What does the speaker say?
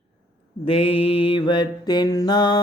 ദൈവത്തിൻ.